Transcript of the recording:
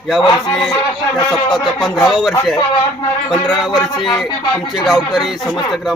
यावर्षी या सप्ताहाचं 15वं वर्ष आहे. 15 वर्षी आमचे गावकरी समस्त ग्राम.